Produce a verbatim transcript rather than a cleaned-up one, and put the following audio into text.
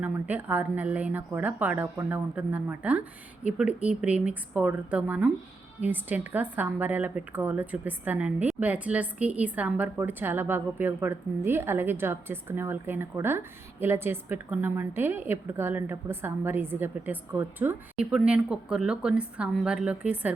అంటే ఆరు నెలలైనా కూడా పాడవకుండా ఉంటుందన్నమాట. ఇప్పుడు ఈ ప్రీమిక్స్ పౌడర్తో మనం ఇన్స్టెంట్గా సాంబార్ ఎలా పెట్టుకోవాలో చూపిస్తానండి. బ్యాచిలర్స్కి ఈ సాంబార్ పొడి చాలా బాగా ఉపయోగపడుతుంది. అలాగే జాబ్ చేసుకునే వాళ్ళకైనా కూడా ఇలా చేసి పెట్టుకున్నామంటే ఎప్పుడు కావాలంటే అప్పుడు సాంబార్ ఈజీగా పెట్టేసుకోవచ్చు. ఇప్పుడు నేను కుక్కర్లో కొన్ని సాంబార్లోకి సరి.